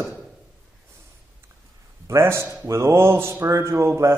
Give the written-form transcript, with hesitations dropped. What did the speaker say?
Blessed with all spiritual blessings.